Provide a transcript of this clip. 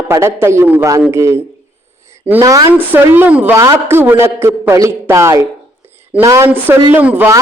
படத்தையும் வாங்கு. நான் சொல்லும் வாக்கு உனக்கு பலித்தாள், நான் சொல்லும்.